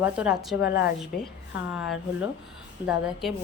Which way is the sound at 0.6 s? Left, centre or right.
Left.